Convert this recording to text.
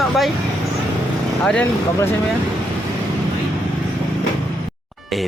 Bye. Adel, baklasin mo yan. A